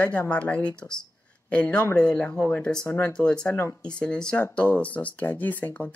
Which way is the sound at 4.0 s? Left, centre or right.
Centre.